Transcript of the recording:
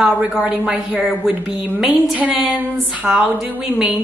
Regarding my hair would be maintenance. How do we maintain?